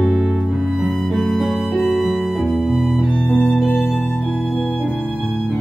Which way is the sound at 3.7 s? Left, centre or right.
Centre.